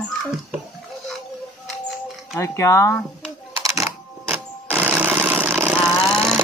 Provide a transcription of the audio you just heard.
अरे क्या?